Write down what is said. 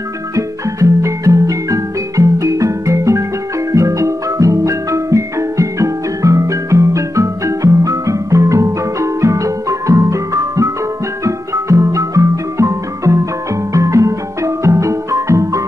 (no speech)